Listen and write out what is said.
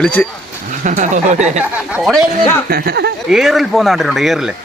വിളിച്ച് ഏറിൽ പോകുന്ന കണ്ടിട്ടുണ്ടോ? ഏറില്.